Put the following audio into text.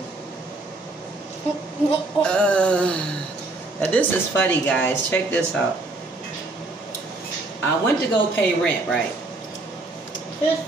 Now this is funny, guys. Check this out. I went to go pay rent, right?